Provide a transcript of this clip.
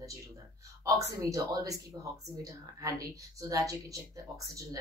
That you do that. Oximeter, always keep a oximeter handy so that you can check the oxygen level.